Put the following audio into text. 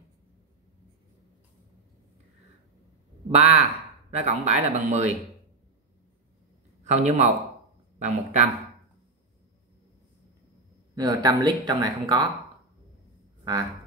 3 nó cộng 7 là bằng 10. 0 với 1 bằng 100. 100 lít trong này không có.